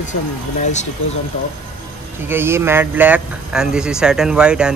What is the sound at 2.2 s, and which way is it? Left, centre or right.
Speech, centre.